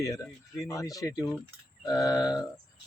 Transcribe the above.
Green initiative.